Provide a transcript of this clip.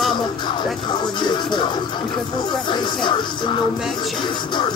That's what we're here for, because we represent the Nomad Chest.